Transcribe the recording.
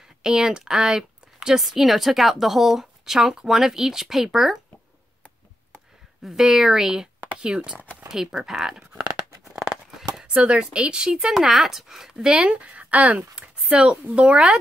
And I just, you know, took out the whole chunk, one of each paper. Very cute paper pad. So there's 8 sheets in that. Then, so Laura.